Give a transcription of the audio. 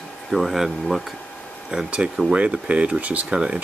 Go ahead and look and take away the page, which is kind of